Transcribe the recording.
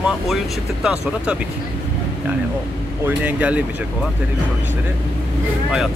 Ama oyun çıktıktan sonra tabii ki. Yani o oyunu engellemeyecek olan televizyon işleri hayat.